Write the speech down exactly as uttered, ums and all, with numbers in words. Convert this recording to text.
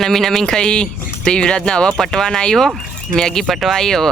નમી નમી ખાઈ તો યુવરાજને હવે પટવા ના આવી હો, મેગી પટવા આવી હવે.